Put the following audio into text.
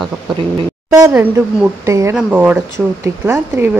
பார்க்க போகிறீங்க. இப்போ 2 முட்டையை நம்ம உடச்சி ஊற்றிக்கலாம். 3.